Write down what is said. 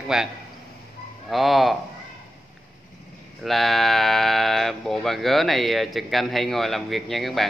Các bạn. Là bộ bàn ghế này Trần Canh hay ngồi làm việc nha các bạn.